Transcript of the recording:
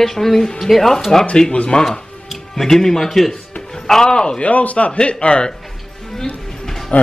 From me. Get off of me. I'll take what's mine. Now give me my kiss. Oh, yo, stop hit. All right. All right.